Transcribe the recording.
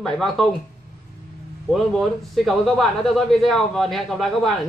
730 444. Xin cảm ơn các bạn đã theo dõi video và hẹn gặp lại các bạn.